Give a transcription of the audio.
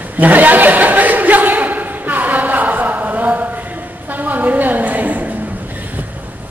ยัง ยัง อ่ะเราต่อต่อขอโทษ สร้างความรื่นเริงไง